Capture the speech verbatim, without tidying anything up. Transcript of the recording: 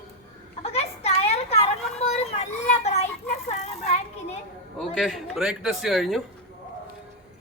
അപ്പൊ ടയർ കറങ്ങുമ്പോ ഒരു നല്ല ബ്രൈറ്റ്നസ് ആണ് ബ്ലാക്കിന്. Okay, break test കഴിഞ്ഞു.